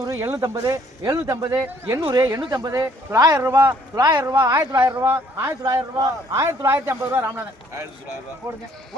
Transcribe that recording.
750, 750, 800, 850, 900 ரூபா, 900 ரூபா, 1900 ரூபா, 1900 ரூபா, 1950 ரூபா. ராமநாதன் போடுங்க.